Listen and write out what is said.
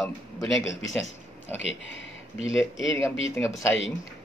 Berniaga, bisnes. Okey. Bila A dengan B tengah bersaing,